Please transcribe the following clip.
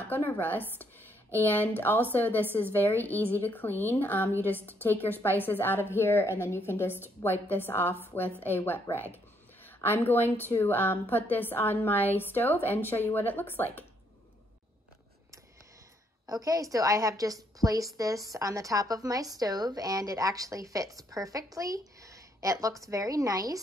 Gonna rust. And also this is very easy to clean. You just take your spices out of here and then you can just wipe this off with a wet rag. I'm going to put this on my stove and show you what it looks like. Okay, so I have just placed this on the top of my stove and it actually fits perfectly. It looks very nice.